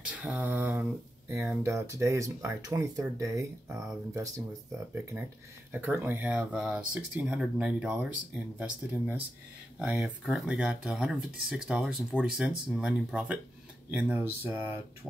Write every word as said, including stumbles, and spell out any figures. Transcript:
Um, and uh, today is my twenty-third day of investing with uh, BitConnect. I currently have uh, sixteen hundred ninety dollars invested in this. I have currently got a hundred fifty-six dollars and forty cents in lending profit in those uh,